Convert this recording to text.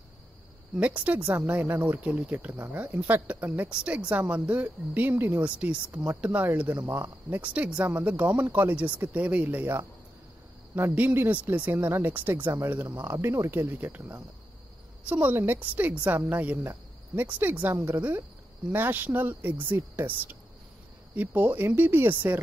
Next எக்ஸாம்னா என்னன்னு ஒரு கேள்வி கேட்டிருந்தாங்க. In fact next exam வந்து டீம்டு யூனிவர்சிட்டிஸ்க்கு மட்டும்தான் எழுதணுமா? நெக்ஸ்ட் எக்ஸாம் வந்து கவர்மெண்ட் காலேஜஸ்க்கு தேவையில்லையா? நான் டீம்டு யூனிவர்சிட்டியில் சேர்ந்தேன்னா நெக்ஸ்ட் எக்ஸாம் எழுதணுமா அப்படின்னு ஒரு கேள்வி கேட்டிருந்தாங்க. ஸோ முதல்ல நெக்ஸ்ட் எக்ஸாம்னா என்ன? Next எக்ஸாம்ங்கிறது national exit test. இப்போது எம்பிபிஎஸ்.